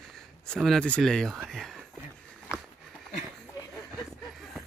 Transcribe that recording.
Sama natin si Leo. Ayan.